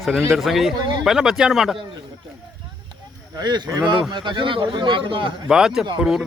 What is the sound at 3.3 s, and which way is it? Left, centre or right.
Speech, right.